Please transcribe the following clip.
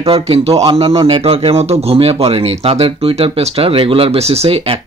Network কিন্তু অন্যান্য নেটওয়ার্কের মতো ঘুমিয়ে পড়েনি, তাদের টুইটার পেজটা রেগুলার বেসিসেই।